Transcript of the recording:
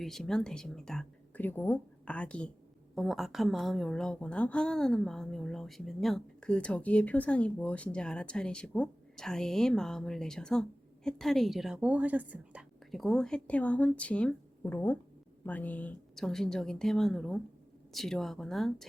줄이시면 되십니다. 그리고 악이, 너무 악한 마음이 올라오거나 화가 나는 마음이 올라오시면요. 그 저기의 표상이 무엇인지 알아차리시고 자애의 마음을 내셔서 해탈에 이르라고 하셨습니다. 그리고 해태와 혼침으로 많이 정신적인 태만으로 지루하거나.